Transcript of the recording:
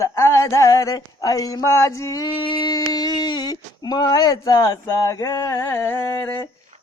आधार, आई माझी मायेचा सागर.